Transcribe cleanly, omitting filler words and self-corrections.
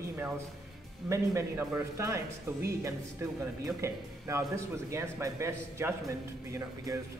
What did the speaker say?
Emails many, many number of times a week, and it's still going to be okay. Now, this was against my best judgment, because